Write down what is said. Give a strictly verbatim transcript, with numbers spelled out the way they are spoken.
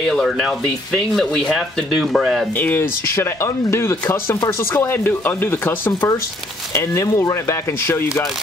Balor. Now, the thing that we have to do, Brad, is should I undo the custom first? Let's go ahead and do undo the custom first, and then we'll run it back and show you guys.